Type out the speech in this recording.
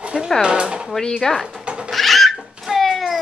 Hippo, what do you got?